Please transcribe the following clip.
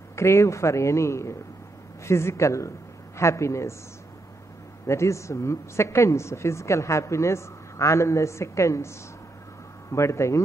Crave for any physical happiness. That is seconds, physical happiness, ananda seconds. But the